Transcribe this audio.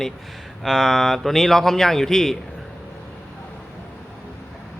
ตัวนี้ล้อพร้อมยางอยู่ที่